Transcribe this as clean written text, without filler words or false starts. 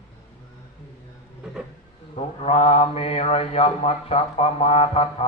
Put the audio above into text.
สุราเมรยมัชฌปมาทัฏฐ